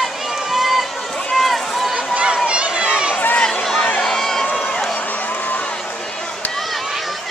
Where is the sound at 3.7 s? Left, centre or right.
Left.